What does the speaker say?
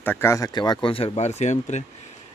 Esta casa que va a conservar siempre.